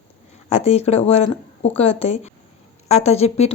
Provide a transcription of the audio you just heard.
आता इकडं वरण उकळते. आता जे पीठ.